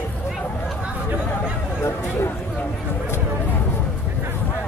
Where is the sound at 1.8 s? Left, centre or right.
Left.